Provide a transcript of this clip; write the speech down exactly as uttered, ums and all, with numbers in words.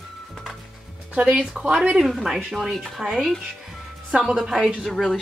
So there's quite a bit of information on each page. Some of the pages are really